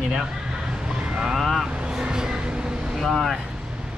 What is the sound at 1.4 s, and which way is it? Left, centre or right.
Speech, centre.